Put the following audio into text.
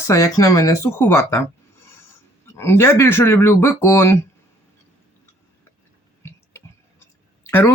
Як на мене, сухувата. Я більше люблю бекон.